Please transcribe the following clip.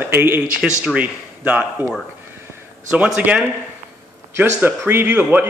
ahhistory.org. So once again, just a preview of what